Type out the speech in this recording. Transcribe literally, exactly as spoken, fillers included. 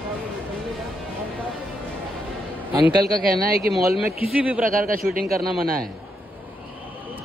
Uncle का कहना है कि मॉल में किसी भी प्रकार का शूटिंग करना मना है।